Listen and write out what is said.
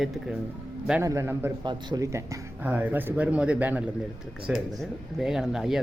எடுத்துக்கிறேன். பேனரில் நம்பர் பார்த்து சொல்லிட்டேன். ஃபஸ்ட்டு வரும்போதே பேனர்லேருந்து எடுத்துருக்கேன். சரி. விவேகானந்தா ஐயா.